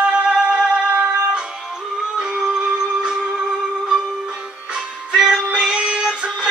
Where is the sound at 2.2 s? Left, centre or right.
Centre.